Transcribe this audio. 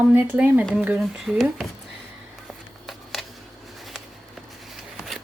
Netleyemedim görüntüyü.